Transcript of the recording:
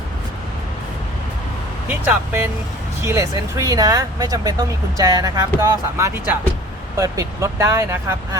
ที่จับเป็น keyless entry นะ ไม่จำเป็นต้องมีกุญแจนะครับ ก็สามารถที่จะเปิดปิดรถได้นะครับ